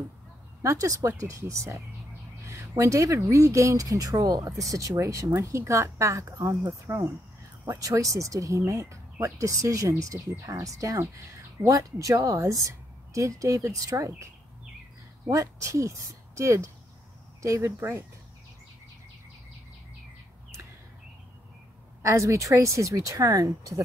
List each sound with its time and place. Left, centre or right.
0.6 s speech: right
22.0 s speech: right